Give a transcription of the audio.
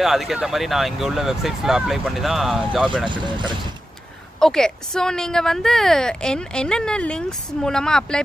அதுக்கேற்ற மாதிரி நான் இங்கே உள்ள வெப்சைட்ஸில் அப்ளை பண்ணி தான் ஜாப் எனக்கு கிடச்சி. ஓகே, ஸோ நீங்கள் வந்து என்னென்ன லிங்க்ஸ் மூலமாக அப்ளை